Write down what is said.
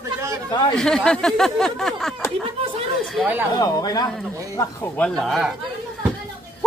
Okay lang. Ano, okay na? Nako, wala.